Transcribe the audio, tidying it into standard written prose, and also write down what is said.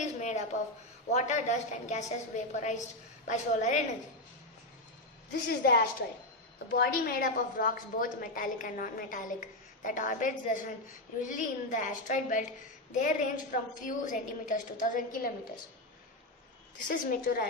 Is made up of water, dust and gases vaporized by solar energy. This is the asteroid, a body made up of rocks, both metallic and non-metallic, that orbits the sun, usually in the asteroid belt. They range from few centimeters to 1000 kilometers. This is mature.